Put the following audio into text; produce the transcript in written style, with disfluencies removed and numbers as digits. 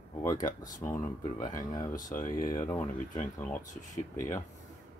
I woke up this morning with a bit of a hangover, so yeah, I don't want to be drinking lots of shit beer.